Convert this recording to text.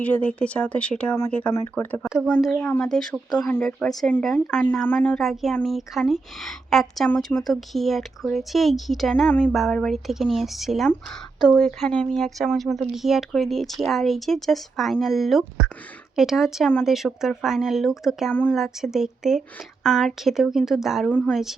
Video দেখতে চাও তো সেটাও আমাকে কমেন্ট করতে পারো। তো বন্ধুরা, আমাদের শুক্তো 100% ডান। আর নামানোর আগে আমি এখানে 1 চামচ মতো ঘি অ্যাড করেছি। এই ঘিটা না আমি বাবার বাড়ি থেকে নিয়ে এসেছিলাম। তো এখানে আমি 1 চামচ মতো ঘি অ্যাড করে দিয়েছি। আর এই যে just final look, এটা হচ্ছে আমাদের শুক্তোর ফাইনাল লুক। তো কেমন লাগছে দেখতে, আর খেতেও কিন্তু দারুণ হয়েছে।